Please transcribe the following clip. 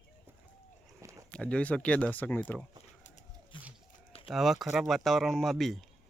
આ જોઈ શકીએ દર્શક મિત્રો, તો આવા ખરાબ વાતાવરણમાં બી.